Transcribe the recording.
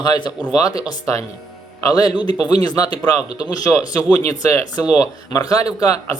Намагаються урвати останнє. Але люди повинні знати правду, тому що сьогодні це село Мархалівка, а